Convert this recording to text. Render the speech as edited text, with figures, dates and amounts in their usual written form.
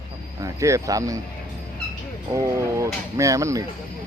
KF31 โอ้แม่มันนี่